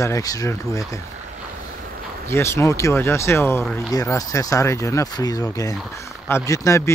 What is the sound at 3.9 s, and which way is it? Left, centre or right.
Speech, left.